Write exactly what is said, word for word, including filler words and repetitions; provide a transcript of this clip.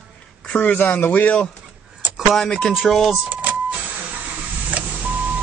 Cruise on the wheel, climate controls.